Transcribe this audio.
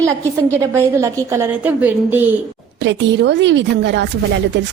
Lucky సంఖ్య 75, lucky colour అయితే వెండి. ప్రతిరోజు ఈ విధంగా రాశి ఫలాలు తెలుసు.